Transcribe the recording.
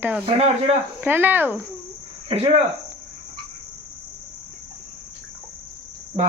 ప్రణవ్, ఇటు చూడు. ప్రణవ్. ఇటు చూడు.